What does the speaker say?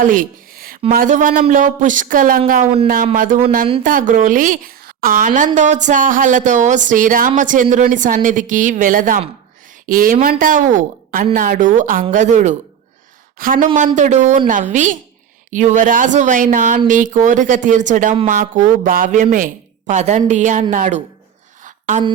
మధువనంలో పుష్కలంగా ఉన్న మధువునంతా గ్రోలి ఆనందోత్సాహాలతో శ్రీరామచంద్రుని సన్నిధికి వెళదాం, ఏమంటావు అన్నాడు అంగదుడు. హనుమంతుడు నవ్వి, యువరాజువైనా నీ కోరిక తీర్చడం మాకు భావ్యమే, పదండి అన్నాడు.